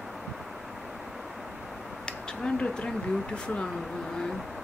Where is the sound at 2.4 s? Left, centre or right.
Centre.